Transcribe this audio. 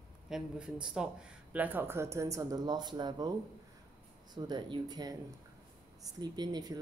And we've installed blackout curtains on the loft level so that you can sleep in if you